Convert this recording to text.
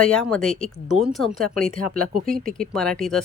यामध्ये एक 2 चमचे आपण इथे आपला कुकिंग तिकीट मराठीचा.